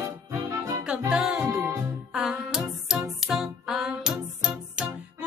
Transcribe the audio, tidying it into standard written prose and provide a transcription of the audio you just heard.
Cantando. A, san, san, a, san, san.